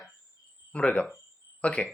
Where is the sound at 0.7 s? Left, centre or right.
Centre.